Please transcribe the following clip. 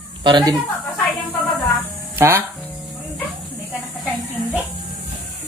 Para hindi. Pasayang pa baga. Ha? Hindi ka nakakaintindi.